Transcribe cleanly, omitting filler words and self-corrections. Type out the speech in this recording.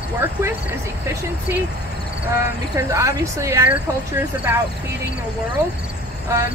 Work with is efficiency, because obviously agriculture is about feeding the world.